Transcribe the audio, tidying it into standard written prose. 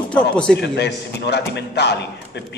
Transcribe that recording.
Purtroppo no? C'è da essere minorati mentali per